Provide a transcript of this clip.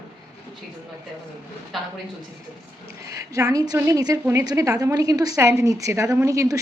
সেই জন্য একটা মানে টানাপোড়েন চলছে ভিতরে। রানীর জন্য, নিজের বোনের জন্য দাদামণি কিন্তু স্ট্যান্ড নিচ্ছে, দাদামণি কিন্তু।